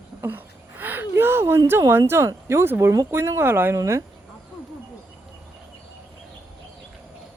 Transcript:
야, 완전 완전. 여기서 뭘 먹고 있는 거야, rhino는? 아, 뿔, 뿔, 뿔.